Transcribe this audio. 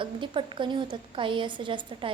अगदी पटकनी होतात, काही असं जास्त टाईम.